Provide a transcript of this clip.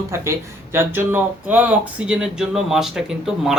থাকে, যার জন্য কম অক্সিজেনের জন্য মাছটা কিন্তু মারা।